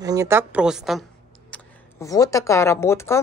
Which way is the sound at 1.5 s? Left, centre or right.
Centre.